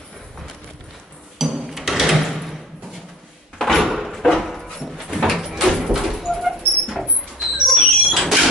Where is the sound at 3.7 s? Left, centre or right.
Centre.